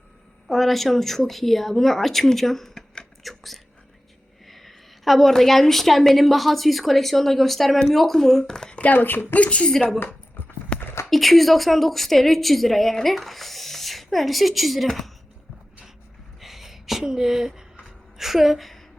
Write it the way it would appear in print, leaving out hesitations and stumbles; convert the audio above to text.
Araç ama çok iyi ya. Bunu açmayacağım. Çok güzel bir araç. Ha, bu arada gelmişken benim bu Hot Wheels koleksiyonda göstermem yok mu? Gel bakayım. 300 lira bu. 299 TL, 300 lira yani. Neredeyse 300 lira. Şimdi şu.